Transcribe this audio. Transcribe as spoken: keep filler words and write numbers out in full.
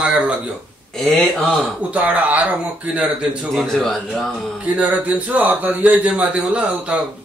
मागेर लग्यो। ए अँ। उताबाट आएर म किनेर दिन्छु दिन्छु भनेर। किनेर दिन्छु, अर्थात् यही जिम्मा दिउँला उता।